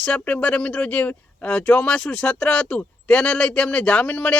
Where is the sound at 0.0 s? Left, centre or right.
Centre.